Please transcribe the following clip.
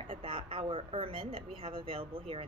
About our ermine that we have available here.